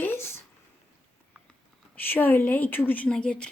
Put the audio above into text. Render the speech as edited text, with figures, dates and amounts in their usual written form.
Şöyle iki ucuna getir.